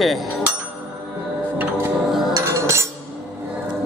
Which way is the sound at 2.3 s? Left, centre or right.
Right.